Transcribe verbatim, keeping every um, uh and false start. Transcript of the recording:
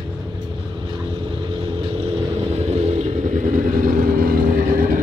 (no speech)